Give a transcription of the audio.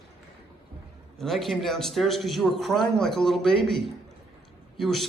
And I came downstairs because you were crying like a little baby. You were.